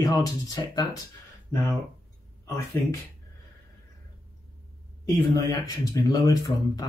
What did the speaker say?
Hard to detect that. Now, I think even though the action's been lowered from